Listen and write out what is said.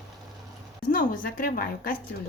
Знову закриваю кастрюлю.